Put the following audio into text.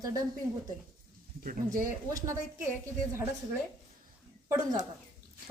Dumping होतंय, म्हणजे उष्णता इतकी आहे की ते झाडं सगळे पडून जातात.